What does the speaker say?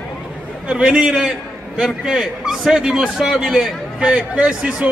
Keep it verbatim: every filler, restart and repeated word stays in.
Intervenire perché se è dimostrabile che questi sono.